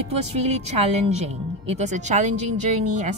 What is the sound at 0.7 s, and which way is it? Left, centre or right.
A woman's voice, centre.